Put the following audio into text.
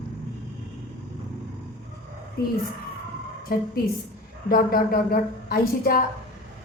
30, 36 dot dot dot dot 80च्या.